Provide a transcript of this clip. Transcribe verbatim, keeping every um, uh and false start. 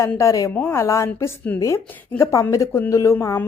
అంటారేమో అలా అనిపిస్తుంది. ఇంకా పమ్మిది కుందులు మామూలు.